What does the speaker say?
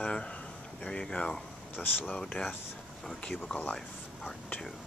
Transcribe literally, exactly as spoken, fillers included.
Uh, there you go. The Slow Death of a Cubicle Life, Part two.